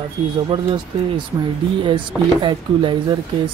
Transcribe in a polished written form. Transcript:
काफ़ी ज़बरदस्त है। इसमें DSP equaliser के।